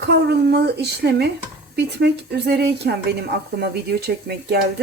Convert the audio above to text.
Kavrulma işlemi bitmek üzereyken benim aklıma video çekmek geldi.